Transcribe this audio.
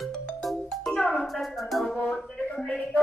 以上の2つの要望を生徒会で協